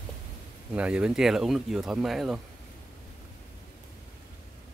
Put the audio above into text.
Nào về Bến Tre là uống nước dừa thoải mái luôn.